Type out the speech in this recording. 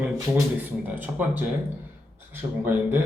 두 군데 있습니다. 첫 번째 세탁실 공간인데.